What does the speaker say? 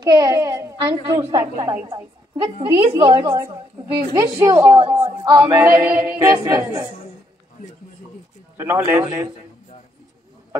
Care, and true sacrifice. With these words, we wish you all a Merry Christmas. So now let's.